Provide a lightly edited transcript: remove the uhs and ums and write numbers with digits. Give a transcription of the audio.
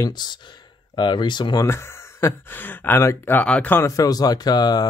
Saints, recent one, and I kind of feels like.